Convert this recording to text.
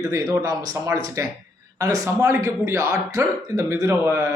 ஏதோ நான் சமாளிச்சிட்டேன். அந்த சமாளிக்கக்கூடிய ஆற்றல் இந்த மிதுன.